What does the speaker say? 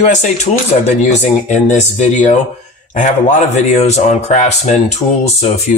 USA tools I've been using in this video. I have a lot of videos on Craftsman tools, so if you